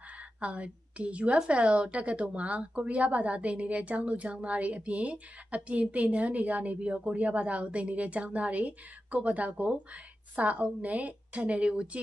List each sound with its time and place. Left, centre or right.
0.4 s a woman's voice: right